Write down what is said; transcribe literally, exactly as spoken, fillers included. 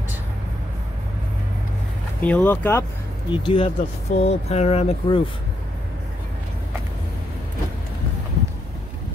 When you look up, you do have the full panoramic roof.